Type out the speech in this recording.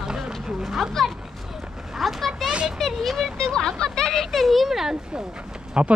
아빠 때릴 땐 힘을 쓰고 아빠 때릴 땐 힘을 안 써. 아빠.